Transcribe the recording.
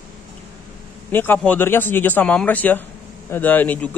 Ini cup holdernya sejajar sama armrest ya. Ada ini juga.